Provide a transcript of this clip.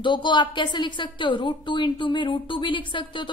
2 को आप कैसे लिख सकते हो, √2 इंटू में √2 भी लिख सकते हो। तो।